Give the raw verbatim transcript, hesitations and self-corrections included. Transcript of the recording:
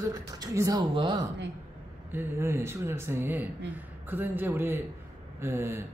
탁 인사하고 가. 네. 예, 예, 시부님 학생이. 네. 그러던 이제 우리 예,